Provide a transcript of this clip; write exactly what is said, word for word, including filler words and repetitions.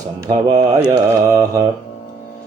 సంభవాయాః.